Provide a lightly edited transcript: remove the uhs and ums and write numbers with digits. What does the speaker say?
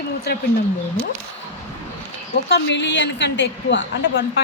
మూత్రపిండంలోనూ 1 million కంటే ఎక్కువ, అంటే 1.